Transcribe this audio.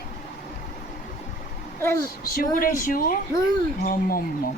शिव कुठे? शिव? हो, मम मम.